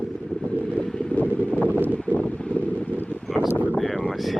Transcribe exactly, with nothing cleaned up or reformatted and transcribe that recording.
Ось подивимось.